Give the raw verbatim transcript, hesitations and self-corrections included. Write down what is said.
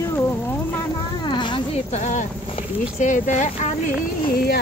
माना जीता पीछे दे आलिया।